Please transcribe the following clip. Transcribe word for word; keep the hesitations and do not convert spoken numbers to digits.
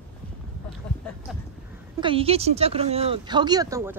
그러니까 이게 진짜 그러면 벽이었던 거잖아.